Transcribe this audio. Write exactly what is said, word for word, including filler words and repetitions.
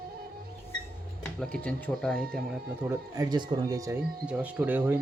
आपला किचन छोटा आहे, त्यामुळे आपलं थोडं ॲडजस्ट करून घ्यायचं आहे. जेव्हा स्टुडिओ होईल.